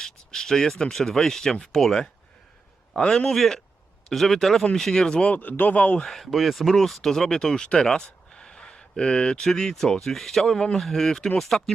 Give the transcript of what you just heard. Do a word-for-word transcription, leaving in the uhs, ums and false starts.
Jeszcze jestem przed wejściem w pole, ale mówię, żeby telefon mi się nie rozładował, bo jest mróz, to zrobię to już teraz. Yy, czyli co? Czyli chciałem Wam w tym ostatnim